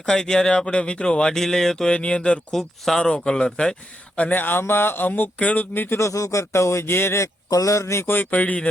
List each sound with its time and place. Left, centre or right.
0.0 s speech: centre
1.9 s speech: left
2.6 s speech: centre
3.0 s speech: centre
4.2 s speech: left
5.4 s speech: left
5.7 s speech: left
6.0 s speech: left
7.7 s speech: left
8.0 s speech: left